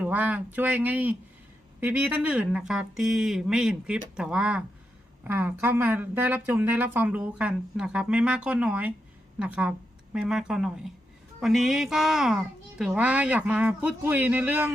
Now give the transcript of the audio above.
อว่าช่วยให้ พี่ๆท่านอื่นนะครับ ที่ไม่เห็นคลิปแต่ว่า เข้ามาได้รับชมได้รับความรู้กันนะครับ ไม่มากก็น้อยนะครับ ไม่มากก็น้อย วันนี้ก็ ถือว่าอยากมาพูดคุยในเรื่อง